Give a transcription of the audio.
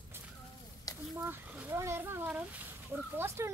அம்மா, இவ்வளோ நேரமாக வரோம், ஒரு போஸ்ட்.